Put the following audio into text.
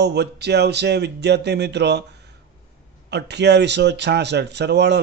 વચ્ચે આવશે વિદ્યાર્થી મિત્રો 2866. સરવાળો.